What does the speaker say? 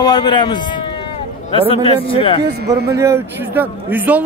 Xabar beramiz. 1 million 200, 1 million 300 dan 100 dollar.